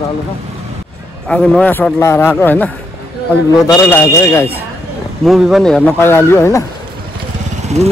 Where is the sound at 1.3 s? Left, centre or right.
Centre.